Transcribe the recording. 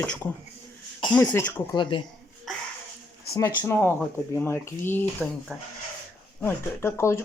Мисочку клади. Смачного тобі, моя квітонька. Ой, така.